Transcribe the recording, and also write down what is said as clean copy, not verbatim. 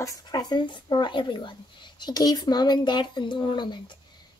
Presents for everyone. She gave Mom and Dad an ornament.